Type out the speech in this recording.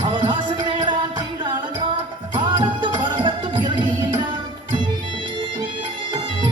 അവകാശം നേടാൻ കീഴാളന്മാർ പാടത്തും പറമ്പത്തും ഇറങ്ങിയില്ല.